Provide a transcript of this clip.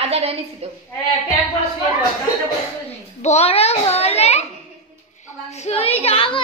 বাজার এনেছি তো। হ্যাঁ, প্যান্ট পরে শুয়ে পড়, প্যান্টটা পরে শুয়ে নি। বড় হলে শুয়ে যাবো।